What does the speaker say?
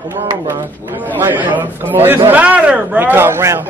Come on, bro. Come on, It's matter, bro. We call round.